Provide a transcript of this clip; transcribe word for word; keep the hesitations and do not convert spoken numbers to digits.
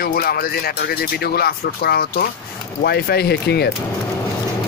ভিডিওগুলো, আমাদের যে নেটওয়ার্কে যে ভিডিওগুলো আপলোড করা হতো ওয়াইফাই হ্যাকিংয়ের।